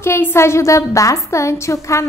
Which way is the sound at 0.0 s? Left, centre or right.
Left.